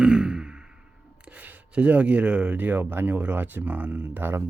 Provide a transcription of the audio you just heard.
제자기를 네가 많이 오래 갔지만 나름.